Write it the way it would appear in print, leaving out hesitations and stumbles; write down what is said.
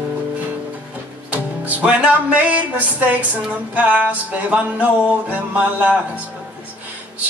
'Cause when I made mistakes in the past, babe, I know they're my last. But this